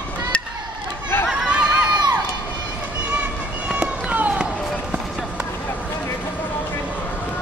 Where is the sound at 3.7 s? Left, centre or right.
Right.